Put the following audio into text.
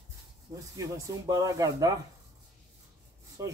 Esse aqui vai ser um baragadá. Só.